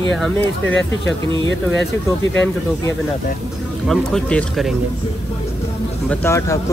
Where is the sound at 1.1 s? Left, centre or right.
Left.